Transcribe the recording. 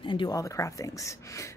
and do all the craft things.